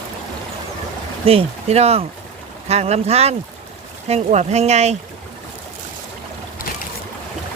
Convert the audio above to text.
นี่พี่น้อง ข้างลำธาร แห่งอวบแห่งไง